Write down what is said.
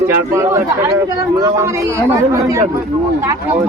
4-5 লাখ টাকা।